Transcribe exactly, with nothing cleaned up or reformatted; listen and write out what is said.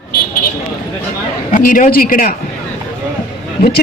ఈరోజు ఇక్కడ.